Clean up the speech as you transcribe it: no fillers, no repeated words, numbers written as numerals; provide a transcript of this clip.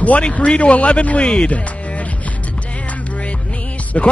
23-11 lead.